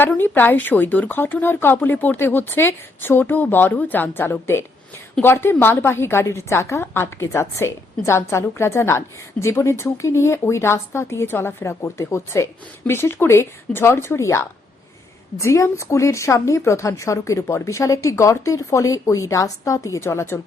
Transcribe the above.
কারণে প্রায়শই দুর্ঘটনার কবলে পড়তে হচ্ছে ছোট বড় যান চালকদের। গর্তে মালবাহী গাড়ির চাকা আটকে যাচ্ছে। যান চালকরা জানান, জীবনের ঝুঁকি নিয়ে ওই রাস্তা দিয়ে চলাফেরা করতে হচ্ছে। বিশেষ করে ঝরঝরিয়া জিএম স্কুলের সামনে প্রধান সড়কের উপর বিশাল একটি গর্তের ফলে ওই রাস্তা দিয়ে চলাচল।